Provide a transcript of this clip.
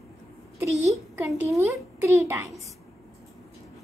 3, continue 3 times.